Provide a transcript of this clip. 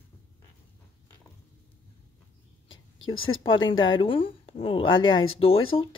Aqui vocês podem dar um, aliás, dois ou